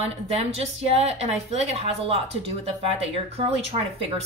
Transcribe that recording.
them just yet. And I feel like it has a lot to do with the fact that you're currently trying to figure